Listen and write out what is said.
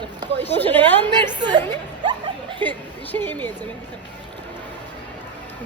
Qoy işığı yandırsın. Şey yeməyəcəm.